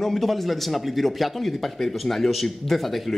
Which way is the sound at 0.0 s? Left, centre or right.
Centre.